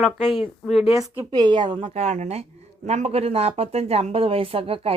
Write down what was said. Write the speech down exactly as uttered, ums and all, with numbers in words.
ഒക്കെ ഈ video skip ചെയ്യാതൊന്ന് കാണണേ. നമുക്കൊരു നാൽപ്പത്തഞ്ച് അമ്പത് വയസ്സൊക്കെ.